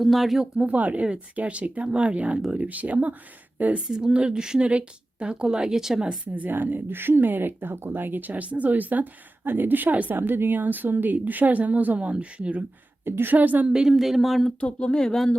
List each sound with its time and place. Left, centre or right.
0.0 s speech: centre
0.5 s speech: centre
0.8 s speech: right
3.8 s speech: centre
6.2 s speech: right
13.1 s speech: right
13.7 s speech: centre
13.9 s speech: centre
14.6 s speech: centre